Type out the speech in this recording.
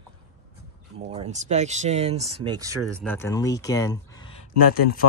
More inspections, make sure there's nothing leaking, nothing fun.